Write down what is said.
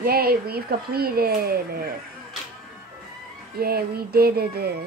Yay, we've completed it. Yay, we did it.